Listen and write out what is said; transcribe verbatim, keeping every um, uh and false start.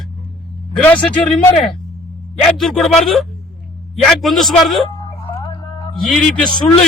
ಗೃಹ ಸಚಿವರು ನಿಮ್ಮರೇ, ಯಾಕೆ ದೂರು ಕೊಡಬಾರ್ದು? ಯಾಕೆ ಬಂಧಿಸಬಾರ್ದು? ಈ ರೀತಿ ಸುಳ್ಳು.